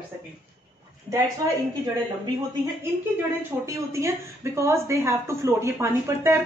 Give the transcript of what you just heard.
सकें। That's why इनकी जड़ें लंबी होती हैं, इनकी जड़ें छोटी होती हैं because they have to float, ये पानी पर तैरते।